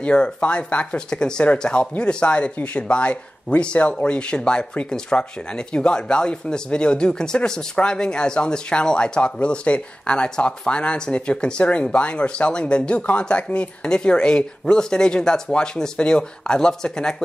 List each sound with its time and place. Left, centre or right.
0.0 s speech: centre